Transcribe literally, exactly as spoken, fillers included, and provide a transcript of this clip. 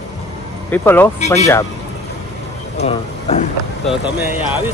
People of Punjab. તો તમે અહીંયા આવી.